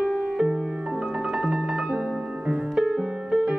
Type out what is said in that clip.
(no speech)